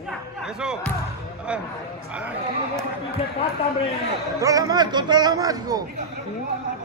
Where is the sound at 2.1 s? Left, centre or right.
Centre.